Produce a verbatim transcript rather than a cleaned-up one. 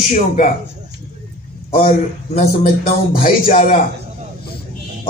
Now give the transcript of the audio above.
खुशियों का और मैं समझता हूँ भाईचारा।